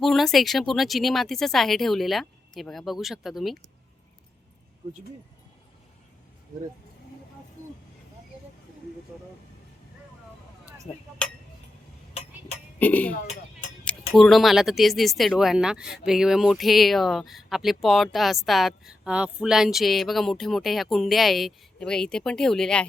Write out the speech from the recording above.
पूर्ण सेक्शन पूर्ण चिनी मातीचंच आहे ठेवलेला. हे बघा, बघू शकता तुम्ही. कुछ भी, अरे कुछ भी बता रहा। पूर्ण मला तर तेच दिसते डोळ्यांना. वेगवेगळे मोठे आपले पॉट असतात फुलांचे. बघा, मोठे मोठे ह्या कुंड्या आहे. हे बघा, इथे पण ठेवलेले आहे.